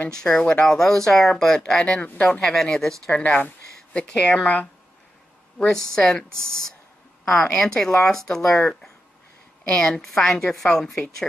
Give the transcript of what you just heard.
Sure what all those are, but I don't have any of this turned on. The camera, WristSense, anti-lost alert, and find your phone feature.